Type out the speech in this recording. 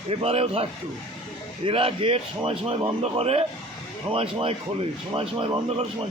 এপারেও থাকতো। এরা গেট সময় সময় বন্ধ করে, সময় সময় খোলে, সময় সময় বন্ধ করে, সময়।